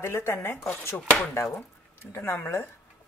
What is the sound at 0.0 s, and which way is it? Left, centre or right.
Speech, left.